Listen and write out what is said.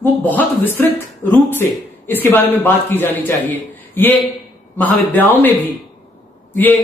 वो बहुत विस्तृत रूप से इसके बारे में बात की जानी चाहिए। ये महाविद्याओं में भी ये।